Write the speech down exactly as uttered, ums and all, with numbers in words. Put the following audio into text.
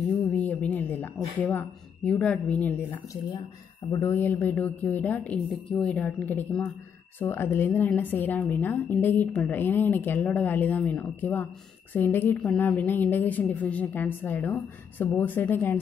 UV அப்படின்னு எழுதிடலாம், ஓகேவா? You dot வின்னு எழுதிடலாம், சரியா? அப்போ doh L by doh Qi dot into Qi டாட்னு கிடைக்குமா? ஸோ அதுலேருந்து நான் என்ன செய்கிறேன் அப்படின்னா இன்டகிரேட் பண்ணுறேன். ஏன்னா எனக்கு எல்லோட வேல்யூ தான் வேணும், ஓகேவா? ஸோ இன்டகிரேட் பண்ணேன் அப்படின்னா integration differentiation cancel ஆகிடும். ஸோ போத் சைடும் கேன்சல்.